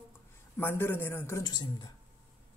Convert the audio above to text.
만들어내는 그런 추세입니다.